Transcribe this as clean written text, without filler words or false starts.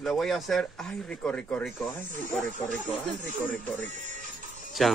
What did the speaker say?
Le voy a hacer, ay, rico, rico, rico, ay, rico, rico, rico, ay, rico, rico, rico.